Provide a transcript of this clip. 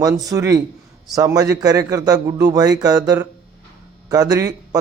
मंसुरी, सामाजिक कार्यकर्ता गुड्डूभाई कादरी.